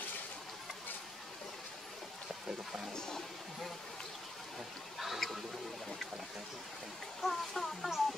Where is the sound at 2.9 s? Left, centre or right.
Left.